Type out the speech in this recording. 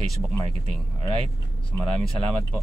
Facebook marketing. Alright? So maraming salamat po.